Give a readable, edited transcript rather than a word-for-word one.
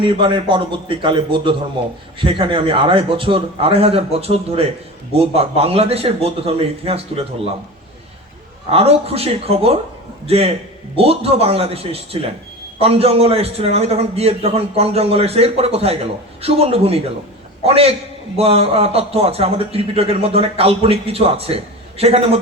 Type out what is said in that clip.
নির্বাণের পরবর্তীকালে বৌদ্ধ ধর্ম, সেখানে আমি 2500 বছর ধরে বাংলাদেশের বৌদ্ধ ধর্মের ইতিহাস তুলে ধরলাম। আরও খুশির খবর যে বৌদ্ধ বাংলাদেশে এসেছিলেন, কনজঙ্গলে এসেছিলেন। আমি তখন গিয়ে যখন কনজঙ্গলে এসে এরপরে কোথায় গেল, সুবর্ণভূমি গেল। অনেক তথ্য আছে আমাদের ত্রিপিটকের মধ্যে, অনেক কাল্পনিক কিছু আছে সেখানের মধ্যে।